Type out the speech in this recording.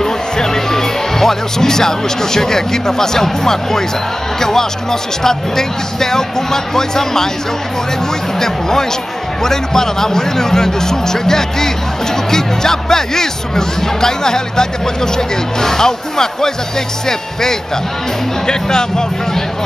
De ser amigo dele. Olha, eu sou um cearucho que eu cheguei aqui para fazer alguma coisa, porque eu acho que o nosso estado tem que ter alguma coisa a mais. Eu que morei muito tempo longe, morei no Paraná, morei no Rio Grande do Sul, cheguei aqui, eu digo, que diabo é isso, meu Deus? Eu caí na realidade depois que eu cheguei. Alguma coisa tem que ser feita. O que é que estava faltando?